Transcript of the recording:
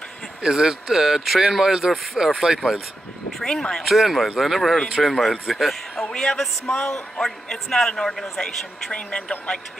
Is it train miles or flight miles? Train miles. Train miles. I never heard of train miles. Yeah. Oh, we have a small, it's not an organization. Train men don't like to be